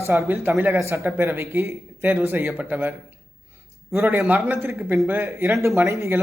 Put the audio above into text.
சார்பில் தமிழக சட்டப்பேரவைக்கு தேர்வு செய்யப்பட்டவர். இவருடைய மரணத்திற்கு பின்பு இரண்டு மனைவிகளும்.